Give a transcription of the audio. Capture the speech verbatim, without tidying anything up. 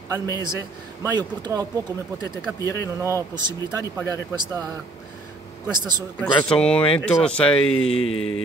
Al mese, ma io purtroppo, come potete capire, non ho possibilità di pagare questa, questa, In questo momento esatto. Sei